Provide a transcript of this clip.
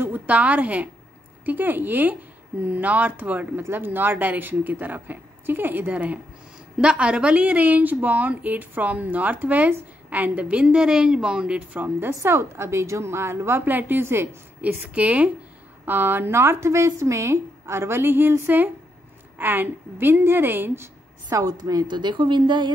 उतार है, ठीक है, ये नॉर्थवर्ड मतलब नॉर्थ डायरेक्शन की तरफ है, ठीक है, इधर है। The Aravalli range bound it from north west and the Vindhya range bound it from the south. अब ये जो मालवा प्लेट्यूज है इसके नॉर्थ वेस्ट में अरवली हिल्स है and Vindhya range south में। तो देखो विंध्य।